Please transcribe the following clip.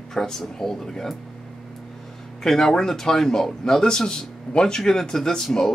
Press and hold it again. Okay, now we're in the time mode. Now this is, once you get into this mode,